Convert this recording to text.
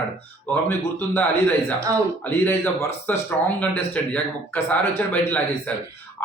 ఒక మీకు గుర్తుందా అలీ రైజా? అలీ రైజా వరుస స్ట్రాంగ్ కంటెస్టెంట్, ఒక్కసారి వచ్చాడు బయట లాగేశారు.